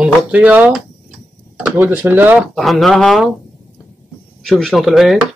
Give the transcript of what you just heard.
ونغطيها، نقول بسم الله. طحناها، شوف شلون طلعت.